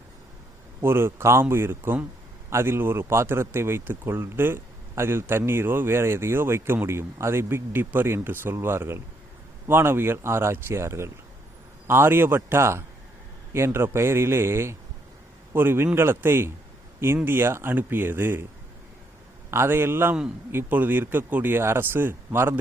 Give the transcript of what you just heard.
ஒரு காம்பு இருக்கும். அதில் ஒரு பாத்திரத்தை வைத்துக்கொண்டு அதில் தண்ணீரோ வேறு எதையோ வைக்க முடியும். அதை பிக் டிப்பர் என்று சொல்வார்கள் வானவியல் ஆராய்ச்சியாளர்கள். ஆரியபட்டா என்ற பெயரிலே ஒரு விண்கலத்தை இந்தியா அனுப்பியது. அதையெல்லாம் இப்பொழுது இருக்கக்கூடிய அரசு மறந்து.